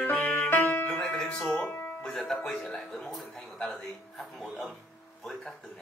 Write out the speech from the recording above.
Mi, mi. Lúc nãy ta đếm số, bây giờ ta quay trở lại với mẫu luyện thanh của ta là gì? Hát một âm với các từ này.